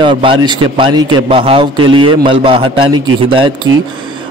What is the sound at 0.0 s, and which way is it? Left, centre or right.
A man's voice, right.